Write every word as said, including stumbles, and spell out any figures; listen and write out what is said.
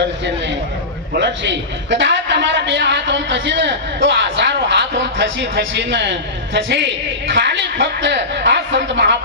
પલટશે. કદાચ તમારા બે હાથ ઓમ થશે ને તો હજારો હાથ ઓમ થશી થશી ને થશી. ખાલી ફક્ત આ સંત મહા.